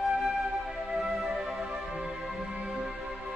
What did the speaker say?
(no speech)